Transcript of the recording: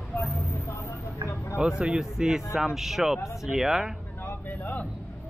Also you see some shops here.